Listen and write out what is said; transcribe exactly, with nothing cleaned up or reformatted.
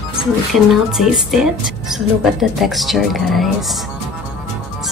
So we can now taste it. So look at the texture, guys.